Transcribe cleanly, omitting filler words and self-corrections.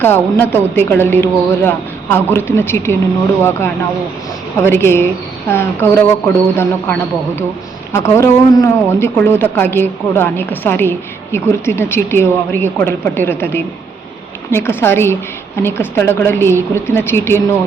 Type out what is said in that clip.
ಉನ್ನತ ಹುದ್ದೆಗಳಲ್ಲಿರುವವರ ಆ ಗುರುತಿನ ಚೀಟಿಯನ್ನು ನೋಡುವಾಗ ನಾವು ಅವರಿಗೆ ಗೌರವ ಕೊಡುವುದನ್ನು ಕಾಣಬಹುದು. ಆ ಗೌರವವನ್ನು ಹೊಂದಿಕೊಳ್ಳುವುದಕ್ಕಾಗಿ ಕೂಡ ಅನೇಕ ಸಾರಿ ಈ ಗುರುತಿನ ಚೀಟಿಯು ಅವರಿಗೆ ಕೊಡಲ್ಪಟ್ಟಿರುತ್ತದೆ. ಅನೇಕ ಸಾರಿ ಅನೇಕ ಸ್ಥಳಗಳಲ್ಲಿ ಈ ಗುರುತಿನ ಚೀಟಿಯನ್ನು.